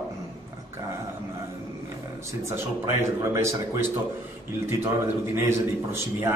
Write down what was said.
Senza sorpresa dovrebbe essere questo il titolare dell'Udinese dei prossimi anni.